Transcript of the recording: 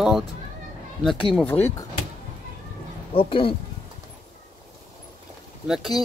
נקי מבריק, אוקיי? נקי.